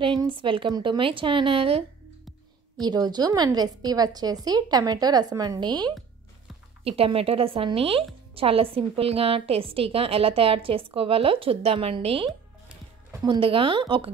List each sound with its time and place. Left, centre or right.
0.0 s a woman's voice: centre